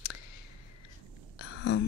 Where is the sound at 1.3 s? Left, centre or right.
Left.